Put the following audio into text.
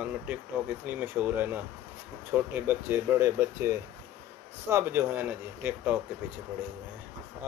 में टिकटॉक इतनी मशहूर है ना, छोटे बच्चे बड़े बच्चे सब जो है ना जी टिकटॉक के पीछे पड़े हुए हैं।